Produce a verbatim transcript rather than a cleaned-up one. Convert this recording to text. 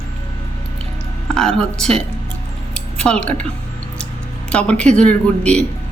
আর হচ্ছে ফল কাটা, তারপর খেজুরের গুড় দিয়ে।